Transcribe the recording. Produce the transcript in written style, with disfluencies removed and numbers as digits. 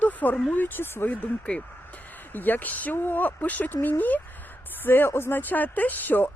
Формуючи свої думки. Якщо пишуть мені, це означає те, що